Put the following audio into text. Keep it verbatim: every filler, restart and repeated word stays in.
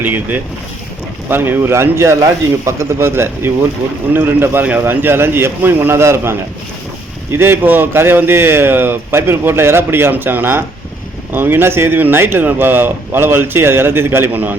அடிக்கிறது பாருங்கள். ஒரு அஞ்சாறு லாட்ஜ் இங்கே பக்கத்து பக்கத்தில், ஒரு ஒன்று ரெண்டை பாருங்கள், ஒரு அஞ்சாறு லாட்ஜ் எப்பவும் இங்கே ஒன்றா தான் இருப்பாங்க. இதே இப்போது கரையை வந்து பைப்பர் போட்டில் எறா பிடிக்க ஆரம்பிச்சாங்கன்னா அவங்க என்ன செய்யுது, நைட்டில் வலை வலிச்சு அதை எல்லாத்தையும் காலி பண்ணுவாங்க.